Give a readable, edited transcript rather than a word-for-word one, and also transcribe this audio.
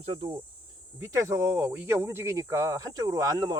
밑에서 이게 움직이니까 한쪽으로 안 넘어가.